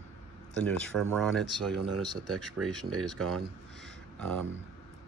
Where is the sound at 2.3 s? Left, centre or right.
Centre.